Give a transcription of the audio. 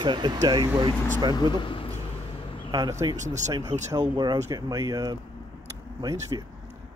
A day where you could spend with them. And I think it was in the same hotel where I was getting my interview.